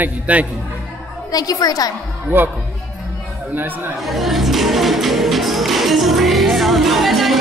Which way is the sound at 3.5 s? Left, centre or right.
Right.